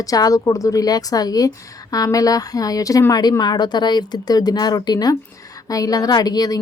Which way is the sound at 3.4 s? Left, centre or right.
Left.